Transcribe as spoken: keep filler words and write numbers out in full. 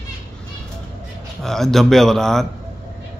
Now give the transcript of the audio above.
عندهم بيض الآن.